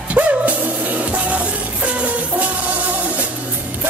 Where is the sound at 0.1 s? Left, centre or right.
Right.